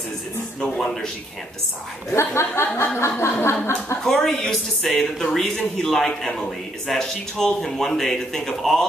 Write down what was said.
It's no wonder she can't decide. Corey used to say that the reason he liked Emily is that she told him one day to think of all